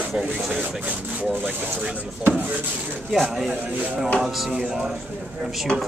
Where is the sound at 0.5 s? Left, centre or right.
Right.